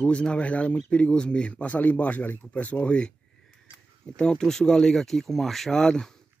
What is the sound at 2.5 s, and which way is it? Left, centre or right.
Speech, left.